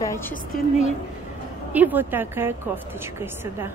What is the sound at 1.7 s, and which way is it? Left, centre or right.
A woman's voice, centre.